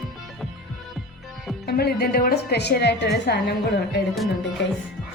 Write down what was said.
നമ്മൾ ഇതിന്റെ കൂടെ സ്പെഷ്യലായിട്ടൊരു സാധനം കൂടെ എടുക്കുന്നുണ്ട് ഗൈസ്.